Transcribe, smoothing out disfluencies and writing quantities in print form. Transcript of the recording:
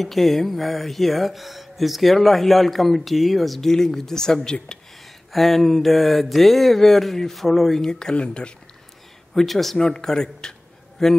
Came here, this Kerala Hilal Committee was dealing with the subject, and they were following a calendar which was not correct. When